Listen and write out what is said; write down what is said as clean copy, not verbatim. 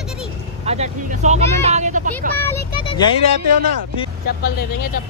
अच्छा ठीक है, 100 कमेंट आ गए तो पक्का। यहीं रहते हो ना? ठीक। चप्पल दे देंगे, चप्पल।